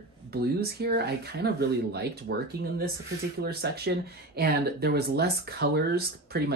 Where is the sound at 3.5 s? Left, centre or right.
Right.